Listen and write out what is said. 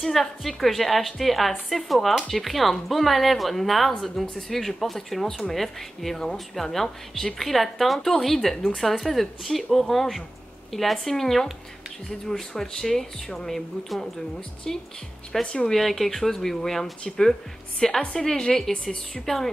Petits articles que j'ai acheté à Sephora. J'ai pris un baume à lèvres NARS, donc c'est celui que je porte actuellement sur mes lèvres, il est vraiment super bien. J'ai pris la teinte Torride, donc c'est un espèce de petit orange, il est assez mignon. Je vais essayer de vous le swatcher sur mes boutons de moustique. Je sais pas si vous verrez quelque chose, oui vous voyez un petit peu. C'est assez léger et c'est super.